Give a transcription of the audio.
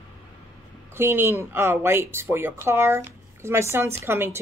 Cleaning wipes for your car, because my son's coming to